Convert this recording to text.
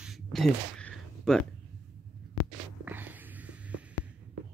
But.